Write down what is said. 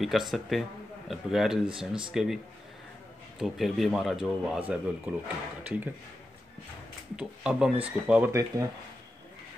भी कर सकते हैं बगैर रेजिस्टेंस के भी, तो फिर भी हमारा जो आवाज़ है बिल्कुल ओके होगा, ठीक है। तो अब हम इसको पावर देते हैं।